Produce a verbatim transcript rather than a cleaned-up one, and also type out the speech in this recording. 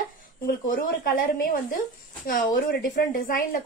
உங்களுக்கு ஒரு ஒரு கலருமே வந்து ஒரு ஒரு டிஃப்ரெண்ட் டிசைன்ல.